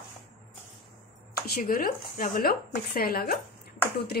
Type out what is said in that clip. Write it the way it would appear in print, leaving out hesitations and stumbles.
sugar రవ్వలో mix అయ్యేలాగా ఒక 2-3